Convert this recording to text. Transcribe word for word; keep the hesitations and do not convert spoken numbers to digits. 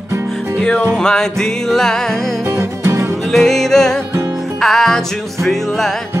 You're my delight, lady. I just feel like.